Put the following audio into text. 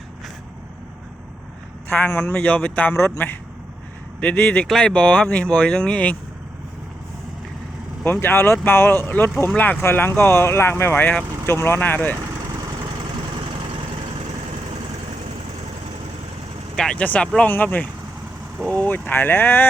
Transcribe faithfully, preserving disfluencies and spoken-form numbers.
ทางมันไม่ยอมไปตามรถไหม เดี๋ยวดีเดี๋ยวใกล้บ่อครับนี่บ่ออยู่ตรงนี้เอง ผมจะเอารถเบารถผมลากถอยหลังก็ลากไม่ไหวครับ จมล้อหน้าด้วย กะจะสับล่องครับนี่ โอ้ยตายแล้